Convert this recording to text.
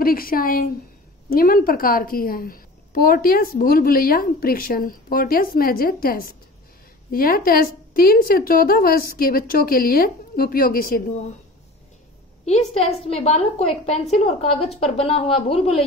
परीक्षाएं निम्न प्रकार की हैं। पोर्टियस भूल भुलैया परीक्षण, पोर्टियस मेजे टेस्ट। यह टेस्ट 3 से 14 वर्ष के बच्चों के लिए उपयोगी सिद्ध हुआ। इस टेस्ट में बालक को एक पेंसिल और कागज पर बना हुआ भूल भुलैया।